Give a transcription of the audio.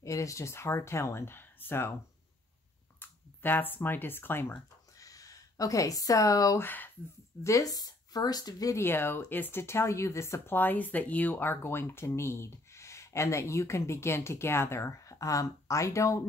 It is just hard telling. So that's my disclaimer. Okay, so this first video is to tell you the supplies that you are going to need and that you can begin to gather. I don't